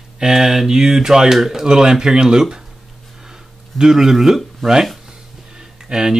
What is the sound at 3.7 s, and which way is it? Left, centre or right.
Speech, centre.